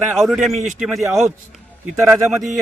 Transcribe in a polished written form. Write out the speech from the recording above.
Already आम्ही STमध्ये आहोत. इतर राज्यामध्ये.